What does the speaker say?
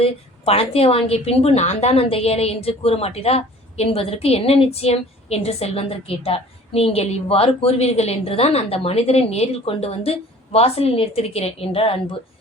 பணத்தை வாங்கிய பின்பு நான் தான் அந்த ஏழை என்று கூறமாட்டீரா என்பதற்கு என்ன நிச்சயம் என்று செல்வந்தர் கேட்டார். நீங்கள் இவ்வாறு கூறுவீர்கள் என்றுதான் அந்த மனிதரை நேரில் கொண்டு வந்து வாசலில் நிறுத்தியிருக்கிறேன் என்றார் அன்பு.